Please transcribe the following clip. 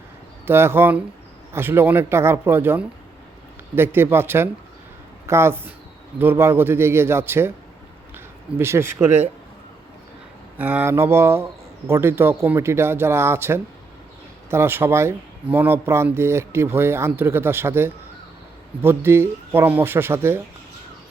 তো এখন আসলে অনেক টাকার প্রয়োজন, দেখতেই পাচ্ছেন কাজ দুর্বার গতিতে এগিয়ে যাচ্ছে। বিশেষ করে নবগঠিত কমিটিটা যারা আছেন তারা সবাই মনপ্রাণ দিয়ে অ্যাক্টিভ হয়ে আন্তরিকতার সাথে, বুদ্ধি পরামর্শের সাথে।